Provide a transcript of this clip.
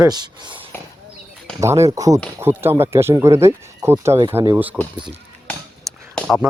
Fresh ধানের খুদটা আমরা crashing করে দিই, খুদটাও এখানে ইউজ করতেছি। আপনার।